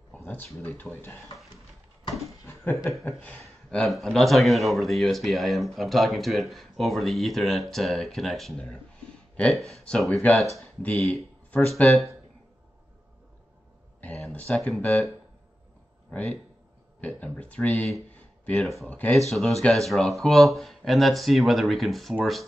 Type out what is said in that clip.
Oh, that's really tight. I'm not talking it over the USB. I'm talking to it over the Ethernet connection there. Okay, so we've got the first bit and the second bit, right? Bit number 3. Beautiful. Okay, so those guys are all cool. And let's see whether we can force